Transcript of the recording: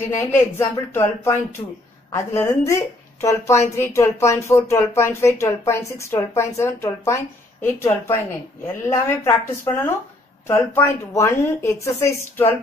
9ல example 12.2, அதுல இருந்து 12.3, 12.4, 12.5, 12.6, 12.7, 12.8, 12.9 எல்லாமே ப்ராக்டிஸ் பண்ணணும். 12.1 எக்ஸசைஸ் 12.